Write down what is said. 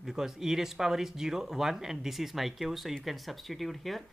Because e raised power is 0 1 and this is my q, so you can substitute here.